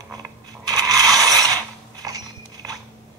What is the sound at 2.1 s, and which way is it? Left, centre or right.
Biting, right.